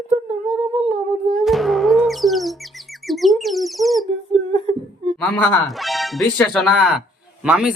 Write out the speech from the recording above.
মামা বিশ্বাস না মামি।